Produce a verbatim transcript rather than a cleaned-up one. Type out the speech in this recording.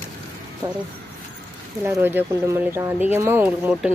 பாருங்க, இதெல்லாம் ரோஜா குண்டு மல்லி தான். அதிகமாக உங்களுக்கு மொட்டு.